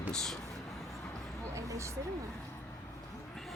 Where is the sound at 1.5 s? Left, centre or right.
Right.